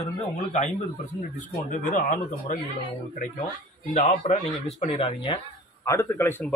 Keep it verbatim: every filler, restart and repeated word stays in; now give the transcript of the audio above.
இருந்து உங்களுக்கு ஐம்பது பர்சன்ட் டிஸ்கவுண்ட் வெறும் அறுநூத்தம்பது ரூபாய்க்கு இதில் உங்களுக்கு கிடைக்கும். இந்த ஆஃபரை நீங்கள் மிஸ் பண்ணிடாதீங்க. அடுத்த கலெக்ஷன்.